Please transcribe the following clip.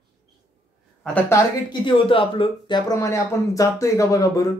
आता टार्गेट किती होतं आपलं, त्याप्रमाणे आपण जातोय का बघा बरं.